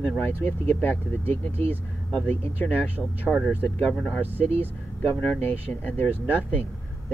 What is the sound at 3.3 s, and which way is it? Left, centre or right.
Speech, centre.